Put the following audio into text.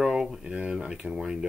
and I can wind